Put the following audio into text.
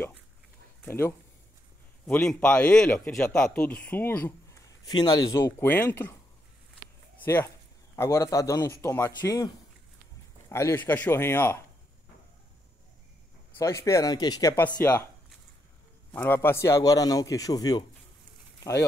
Ó. Entendeu? Vou limpar ele, ó, que ele já tá todo sujo. Finalizou o coentro, certo? Agora tá dando uns tomatinhos. Ali os cachorrinhos, ó. Só esperando que eles querem passear. Mas não vai passear agora não, que choveu. Aí, ó.